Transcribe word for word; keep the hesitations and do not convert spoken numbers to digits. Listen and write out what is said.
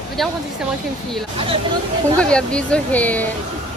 Vediamo quanto ci siamo anche in fila. Comunque vi avviso che